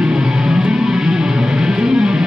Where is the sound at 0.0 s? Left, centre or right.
Right.